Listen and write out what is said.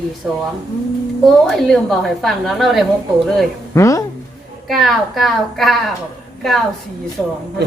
42 โอ้ย ลืมบอกให้ฟังเนาะ เราได้หกตัวเลย หืม 999942